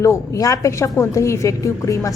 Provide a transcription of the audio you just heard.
Glow यापेक्षा कोणतंही effective cream.